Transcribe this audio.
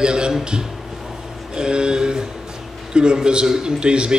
Jelent különböző intézmények.